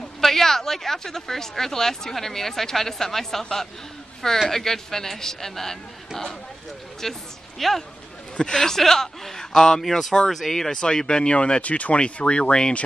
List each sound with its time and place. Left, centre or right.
0.2 s speech: centre
8.4 s speech: centre
10.7 s speech: centre